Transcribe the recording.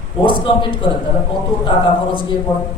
Course complete করেন, তাহলে কত টাকা খরচ গিয়ে পড়ে।